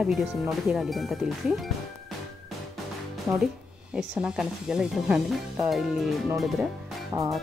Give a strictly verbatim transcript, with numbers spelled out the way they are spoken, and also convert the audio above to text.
ವೀಡಿಯೋಸನ್ನು ನೋಡಿ ಹೇಗಾಗಿದೆ ಅಂತ ತಿಳಿಸಿ. ನೋಡಿ ಎಷ್ಟು ಚೆನ್ನಾಗಿ ಕಾಣಿಸ್ತಿದೆಯಲ್ಲ ಇದು. ನಾನು ಇಲ್ಲಿ ನೋಡಿದ್ರೆ.